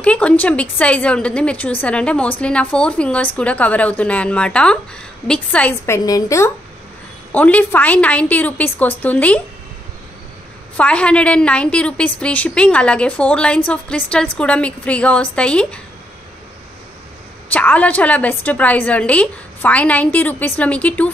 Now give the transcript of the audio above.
Okay, కొంచెం big సైజే ఉంటుంది. మీరు చూసారంటే మోస్ట్లీ నా 4 ఫింగర్స్ కూడా కవర్ అవుతున్నాయి అన్నమాట. Big size pendant only 590 రూపీస్కి వస్తుంది. 590 rupees free shipping. అలాగే 4 lines of crystals కూడా మీకు ఫ్రీగా వస్తాయి. చాలా చాలా బెస్ట్ ప్రైస్ అండి. 590 రూపీస్లో మీకు 2.